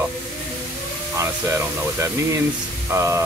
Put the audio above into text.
Honestly, I don't know what that means.